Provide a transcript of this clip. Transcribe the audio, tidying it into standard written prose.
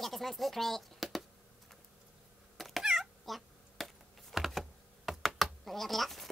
Got this month's Loot Crate. Yeah. Let me open it up.